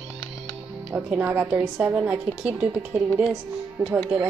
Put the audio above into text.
Okay, now I got 37. I can keep duplicating this until I get